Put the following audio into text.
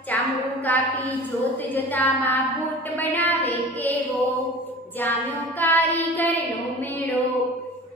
ચામડું કાપી જોત જોતામાં બૂટ બનાવે એવો, જામ્યો કારીગરનો મેળો.